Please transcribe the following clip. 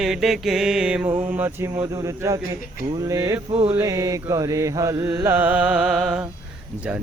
ডেকে মৌমাছি মধুর চাকে ফুলে ফুলে করে হাল্লা। জানি।